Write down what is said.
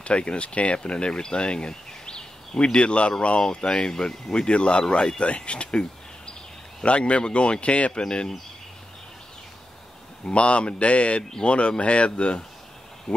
Taking us camping and everything, and we did a lot of wrong things, but we did a lot of right things too. But I can remember going camping, and Mom and Dad, one of them had the